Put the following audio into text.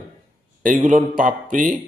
এইগুলোর পাপড়ি।